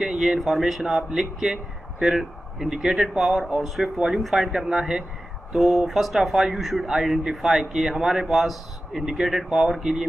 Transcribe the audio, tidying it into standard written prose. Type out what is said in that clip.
ये इंफॉर्मेशन आप लिख के फिर इंडिकेटेड पावर और Swift volume find करना है। तो first of all you should identify कि हमारे पास इंडिकेटेड पावर के लिए।